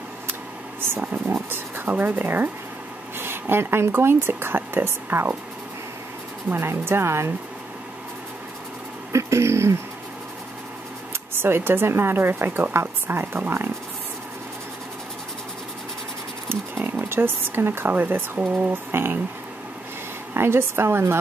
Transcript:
So I won't color there. And I'm going to cut this out when I'm done. So it doesn't matter if I go outside the lines. Okay, we're just going to color this whole thing. I just fell in love.